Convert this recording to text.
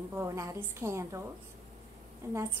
Blowing out his candles. And that's